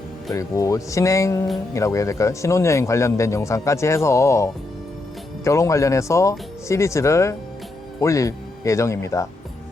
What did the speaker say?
그리고 신행이라고 해야 될까요? 신혼여행 관련된 영상까지 해서 결혼 관련해서 시리즈를 올릴 예정입니다.